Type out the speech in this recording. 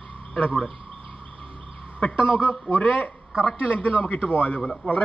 ഇടക്കൂടെ പെട്ടെന്ന് നമുക്ക് ഒരേ കറക്റ്റ് ലെങ്തിൽ നമുക്ക് ഇട്ട് പോകാം. ഇതേപോലെ വളരെ.